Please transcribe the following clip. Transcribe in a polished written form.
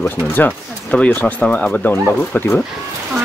बस्नुहुन्छ। तपाईँ यो संस्थामा आबद्ध हुनुभएको कति भयो?